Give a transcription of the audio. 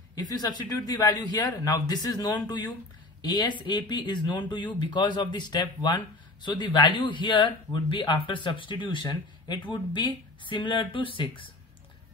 If you substitute the value here, now this is known to you, ASAP is known to you because of the step 1. So the value here would be, after substitution, it would be similar to 6.